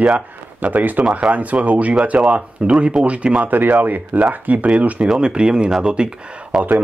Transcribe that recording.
A takisto má chrániť svojho užívateľa. Druhý použitý materiál je ľahký, priedušný, veľmi príjemný na dotyk, ale to je